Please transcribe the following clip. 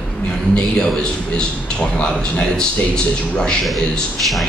NATO is talking a lot about this. United States is, Russia is, China.